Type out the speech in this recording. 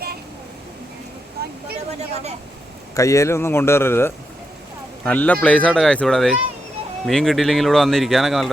കയ്യിലൊന്നും കൊണ്ടുവരരുത്. നല്ല പ്ലേസായിട്ട് കാഴ്ച ഇവിടെ. അതേ മീൻ കിട്ടിയില്ലെങ്കിൽ ഇവിടെ വന്നിരിക്കാനൊക്കെ നല്ല.